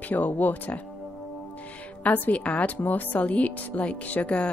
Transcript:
pure water. As we add more solute like sugar